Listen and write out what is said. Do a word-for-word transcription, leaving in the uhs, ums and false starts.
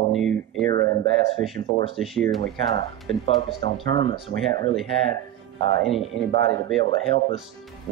New era in bass fishing for us this year, and we kind of been focused on tournaments, and we haven't really had uh, any anybody to be able to help us.